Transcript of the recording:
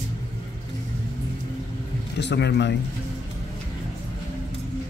Customer May.